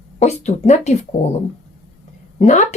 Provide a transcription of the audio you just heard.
Ось тут напівколом.